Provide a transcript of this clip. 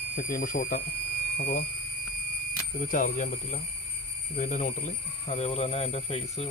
Check ചെയ്യുമ്പോൾ ഷോർട്ടാണ്. അപ്പോൾ ഇത് ചാർജ് ചെയ്യാൻ പറ്റില്ല. ഇതിന്റെ ന്യൂട്രൽ, അതേപോലെ തന്നെ അതിന്റെ ഫേസ്.